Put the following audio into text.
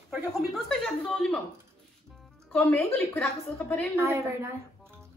Porque eu comi duas coisinhas do limão. Comendo ali, cuidado com o seu aparelho, né? Ah, é verdade.